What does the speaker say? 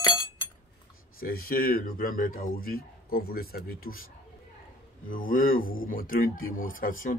C'est chez le grand maître Ahovi, comme vous le savez tous. Je veux vous montrer une démonstration.